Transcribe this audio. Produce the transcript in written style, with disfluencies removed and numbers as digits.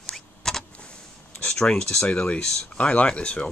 Strange to say the least. I like this film.